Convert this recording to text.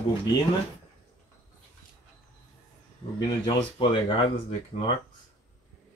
Bobina de 11 polegadas do Equinox.